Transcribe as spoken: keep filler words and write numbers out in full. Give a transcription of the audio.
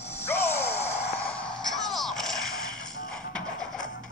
Go!